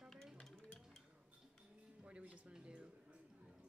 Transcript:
Strawberry? Or do we just want to do?